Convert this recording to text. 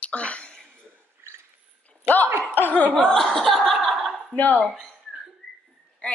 Oh! No.